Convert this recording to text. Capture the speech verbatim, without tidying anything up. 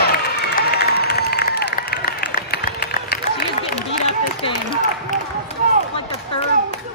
She is getting beat up this game. It's like the third.